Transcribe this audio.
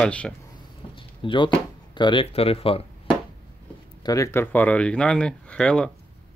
Дальше идет корректоры фар. Корректор фар оригинальный, Hella.